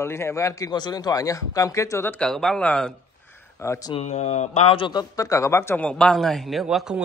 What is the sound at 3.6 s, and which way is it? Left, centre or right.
Speech, left.